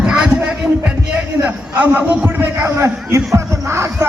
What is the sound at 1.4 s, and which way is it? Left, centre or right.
A man's voice, right.